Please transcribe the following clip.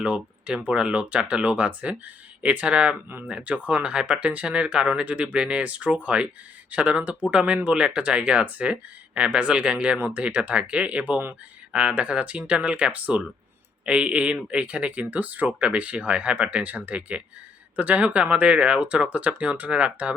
Lobe, temporal lobe, ৪ টা lobe আছে। এছাড়া যখন হাইপারটেনশনের কারণে যদি ব্রেনে স্ট্রোক হয়, সাধারণত পুটামেন বলে একটা জায়গা আছে, বেজাল গ্যাংলিয়ার মধ্যে এটা থাকে এবং দেখা যাচ্ছে ইন্টারনাল ক্যাপসুল, এইখানে কিন্তু স্ট্রোকটা বেশি হয় হাইপারটেনশন থেকে। তো যাই হোক, আমাদের উচ্চ রক্তচাপ নিয়ন্ত্রণে রাখতে হবে।